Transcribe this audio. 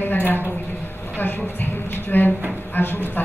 Байдлаар яах вэ гэдэг одоо шүүх захирамжиж байна. А шүүх.